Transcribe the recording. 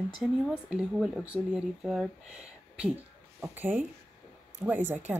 Continuous اللي هو ال auxiliary verb be, okay? وإذا كان.